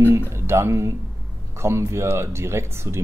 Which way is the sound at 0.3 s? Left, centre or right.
Right.